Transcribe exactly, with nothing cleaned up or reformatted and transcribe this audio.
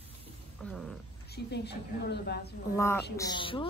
Um, She thinks she can go to the bathroom whenever she wants.